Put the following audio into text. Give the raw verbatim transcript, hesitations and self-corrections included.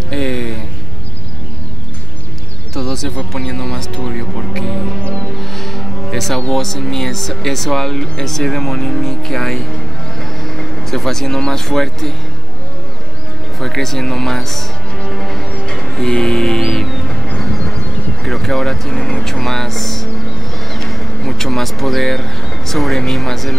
Eh, todo se fue poniendo más turbio porque esa voz en mí, eso, ese demonio en mí que hay, se fue haciendo más fuerte, fue creciendo más y creo que ahora tiene mucho más, mucho más poder sobre mí, más de lo